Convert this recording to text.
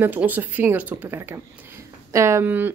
Met onze vingertoppen werken.